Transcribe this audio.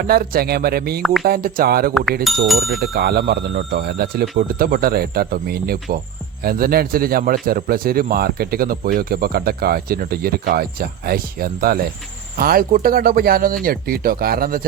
അന്നേരം ചെങ്ങന്മാരെ മീൻ കൂട്ടാന്റെ ചാറ് കൂട്ടിയിട്ട് ചോറിട്ടിട്ട് കാലം മറന്നു കേട്ടോ. എന്താ വെച്ചാൽ പൊടുത്ത പൊട്ട റേറ്റാട്ടോ മീനിന് ഇപ്പോൾ. എന്തിനാ വെച്ചാൽ നമ്മളെ ചെർപ്പുളശ്ശേരി മാർക്കറ്റിലേക്ക് ഒന്ന് പോയി നോക്കിയപ്പോൾ കണ്ട കാഴ്ച കേട്ടോ ഈ ഒരു കാഴ്ച. എന്താല്ലേ ആൾക്കൂട്ടം കണ്ടപ്പോൾ ഞാനൊന്ന് ഞെട്ടിട്ടോ. കാരണം എന്താ വെച്ചാൽ